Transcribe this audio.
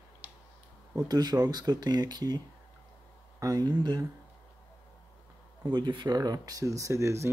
Outros jogos que eu tenho aqui ainda. O God of War, ó, precisa do CDzinho.